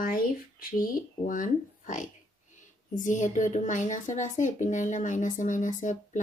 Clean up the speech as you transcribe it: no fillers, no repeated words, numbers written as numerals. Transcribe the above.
5315। যিহেতু এইটো মাইনাছত আছে, এইপিনে আহিলে মাইনাছে মাইনাছে।